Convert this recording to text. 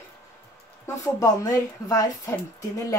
Man forbanner hver 50.